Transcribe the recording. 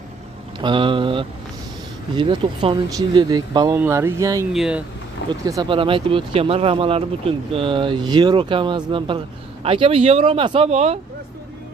Yili 90-yil dedik, balonlari yangi. O'tgan safar ham aytib o'tganman, ramalari butun, Yevro Kamaz bilan bir. Aka, bu yevro emas, bu.